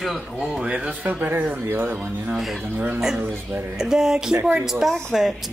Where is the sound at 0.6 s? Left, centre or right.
Centre.